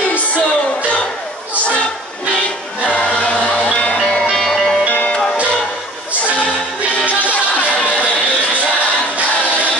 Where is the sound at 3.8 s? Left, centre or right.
Left.